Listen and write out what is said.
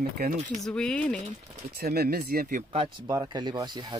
ما كانوش. زوينين. الثمن مزيان فيه، بقات بركة اللي بغى شي حاجة.